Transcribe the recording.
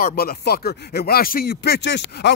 motherfucker. And when I see you bitches, I'm